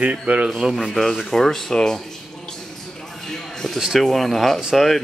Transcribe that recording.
Heat better than aluminum does, of course, so put the steel one on the hot side.